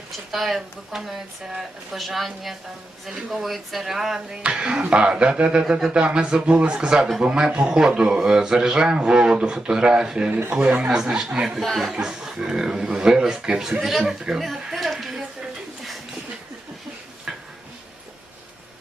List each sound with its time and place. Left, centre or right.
0.3 s speech: centre
4.3 s a sound: centre
7.2 s a man's voice: centre
11.6 s speech: centre
11.9 s a man's voice: centre
14.4 s music: centre
17.3 s a sound: centre